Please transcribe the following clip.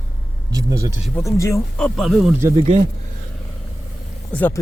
Dziwne rzeczy się potem dzieją. Opa, wyłącz dziadygę.